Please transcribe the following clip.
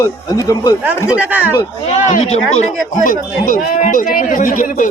550, 50, 50, 550, 50, 50, 50, 550.